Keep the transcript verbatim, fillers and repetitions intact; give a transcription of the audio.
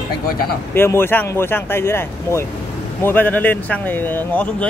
Anh có chắn không? Bây giờ mồi xăng, mồi xăng tay dưới này, mồi. Mồi bây giờ nó lên xăng này ngó xuống dưới.